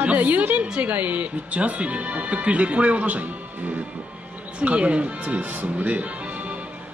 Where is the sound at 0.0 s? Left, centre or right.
Right.